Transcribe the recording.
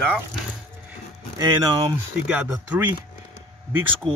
Out. And you got the three big school.